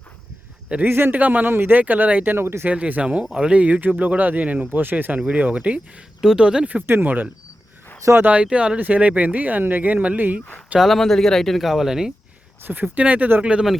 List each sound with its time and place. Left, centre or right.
0.9 s speech: right
1.8 s speech: right
2.6 s speech: right
6.2 s speech: centre
6.8 s speech: right
10.8 s speech: centre
11.7 s speech: centre
12.6 s speech: right